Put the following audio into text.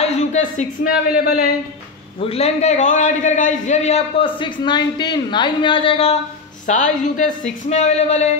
UK 6 में available है। Woodland का एक और आर्टिकल गाइस, ये भी आपको 699 में आ जाएगा। साइज यूके 6 में अवेलेबल है।